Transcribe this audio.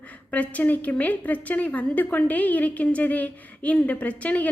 பிரச்சனைக்கு மேல் பிரச்சனை வந்து கொண்டே இருக்கின்றது. இந்த பிரச்சனைகள்.